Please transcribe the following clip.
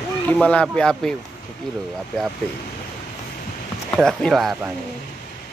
Iki malah apik-apik iki lho, apik-apik. Tapi larang.